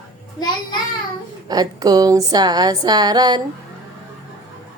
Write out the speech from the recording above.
Na lang. At kung sa asaran.